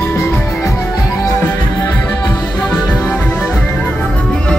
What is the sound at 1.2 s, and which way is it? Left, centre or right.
Music, left.